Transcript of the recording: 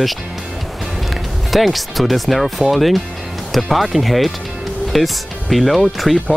Thanks to this narrow folding, the parking height is below 3.